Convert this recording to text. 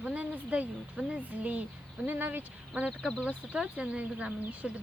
Вони не здають, вони злі. Вони навіть, у мене така була ситуація на екзамені, що